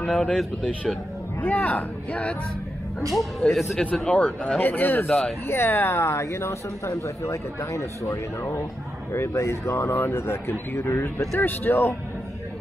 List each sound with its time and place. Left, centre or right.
0.0 s speech: centre
1.4 s speech: left
3.1 s speech: centre
4.0 s speech: centre
4.6 s speech: left